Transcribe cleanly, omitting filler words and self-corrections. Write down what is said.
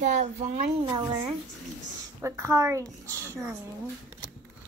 Got Von Miller, Richard Sherman.